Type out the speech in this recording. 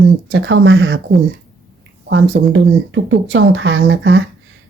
จะเข้ามาหาคุณ ความสมดุลทุกๆช่องทางนะคะ